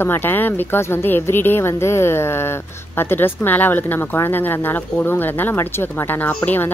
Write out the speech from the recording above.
மாட்டேன். Because வந்து everyday வந்து 10 ட்ரெஸ்க்கு மேலே அவளுக்கு நம்ம குழந்தைங்கிறதுனால போடுவோங்கிறதுனால மடித்து வைக்க மாட்டேன். நான் அப்படியே வந்து.